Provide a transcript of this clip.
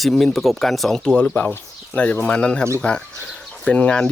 10 มิลประกบกัน 2 ตัวหรือเปล่า น่าจะประมาณนั้นครับลูกค้า เป็นงาน